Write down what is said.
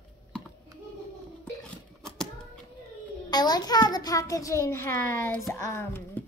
I like how the packaging has